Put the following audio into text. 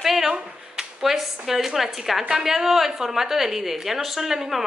Pero, pues me lo dijo una chica, han cambiado el formato de Lidl, ya no son la misma.